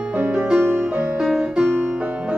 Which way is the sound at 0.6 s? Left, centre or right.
Right.